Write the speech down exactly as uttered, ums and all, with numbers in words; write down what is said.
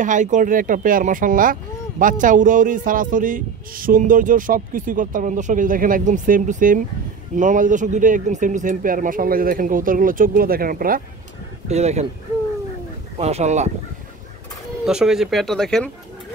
High কোয়ালিটির একটা pair মাশাআল্লাহ। বাচ্চা উড়াউড়ি সারাসরি সৌন্দর্য সব কিছুই করতে পারবেন দর্শক। এই দেখেন একদম same to same normally দর্শক, দুটোই একদম same to same pair মাশাআল্লাহ। এই যে দেখেন কবুতরগুলো চোখগুলো দেখেন আপনারা, এই যে দেখেন মাশাআল্লাহ। দর্শক এই যে পেয়ারটা দেখেন।